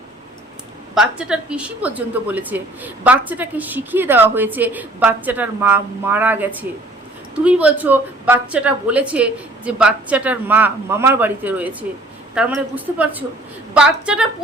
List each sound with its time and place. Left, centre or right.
0.9 s a woman's voice: centre